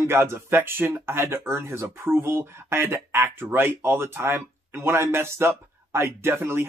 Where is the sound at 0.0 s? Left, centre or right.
Right.